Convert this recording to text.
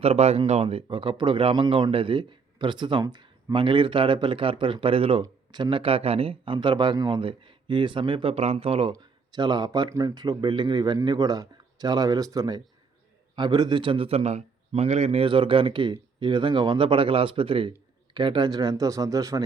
అంతర్భాగంగా ఉంది. ఒకప్పుడు గ్రామంగా ఉండేది. ప్రస్తుతం మంగళగిరి తాడేపల్లి కార్పొరేషన్ పరిధిలో చిన్నకాకాని అంతర్భాగంగా ఉంది. ఈ సమీప ప్రాంతంలో చాలా అపార్ట్మెంట్లు, బిల్డింగ్లు ఇవన్నీ కూడా చాలా వెలుస్తున్నాయి. అభివృద్ధి చెందుతున్న మంగళగిరి నియోజకవర్గానికి ఈ విధంగా 100 పడకల ఆసుపత్రి కేటాయించడం ఎంతో సంతోషమని.